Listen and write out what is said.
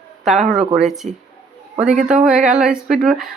তাড়াহুড়ো করেছি। ওদিকে তো হয়ে গেল স্পিড।